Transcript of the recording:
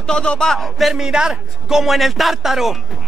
Todo va a terminar como en el Tártaro.